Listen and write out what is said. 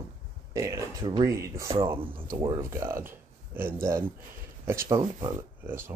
And to read from the Word of God and then expound upon it as the